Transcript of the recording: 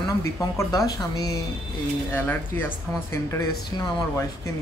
নাম দীপঙ্কর দাস। আমি এই অ্যালার্জি অ্যাস্থমা সেন্টারে এসেছিলাম আমার ওয়াইফকে।